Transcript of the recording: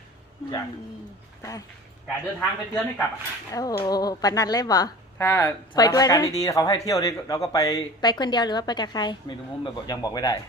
อยาก ไป การเดินทางเป็นเดือนไม่กลับอ่ะ โอ้โหปานนั้นเลยบ่ ถ้า ไปด้วยนะ สถานการณ์ดีๆเขาให้เที่ยวนี่เราก็ไป ไปคนเดียวหรือว่าไปกับใคร ไม่รู้ผมยังบอกไม่ได้